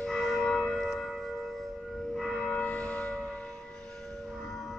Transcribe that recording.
(no speech)